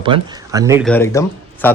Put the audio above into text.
आपण आणि नीट घर एकदम.